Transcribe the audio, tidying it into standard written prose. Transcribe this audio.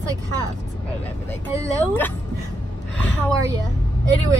Like half. I'd be like, hello? How are you? Anyway.